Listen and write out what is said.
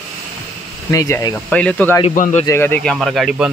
नहीं जाएगा। पहले तो गाड़ी बंद हो जाएगा। देखिए हमारा गाड़ी बंद।